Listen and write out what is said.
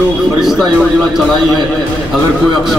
फरिश्ता योजना चलाई है, अगर कोई।